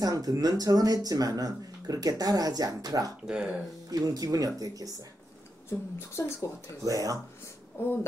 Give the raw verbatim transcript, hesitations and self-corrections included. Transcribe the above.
듣는 척은 했지만은 그렇게 따라하지 않더라. 네. 이분 기분이 어땠겠어요? 좀 속상했을 것 같아요. 왜요? 어,